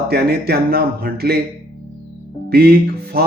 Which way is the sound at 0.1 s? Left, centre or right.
Right.